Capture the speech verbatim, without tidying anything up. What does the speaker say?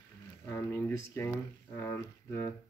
Um, in this game, um, the